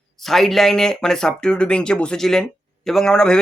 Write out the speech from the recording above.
Side লাইনে মানে substitute বেঞ্চে বসেছিলেন এবং আমরা ভেবে।